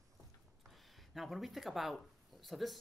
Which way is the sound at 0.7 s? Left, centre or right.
Centre.